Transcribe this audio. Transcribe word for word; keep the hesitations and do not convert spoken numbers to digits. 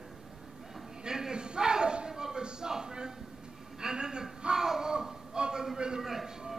In the fellowship of his suffering and in the power of his resurrection.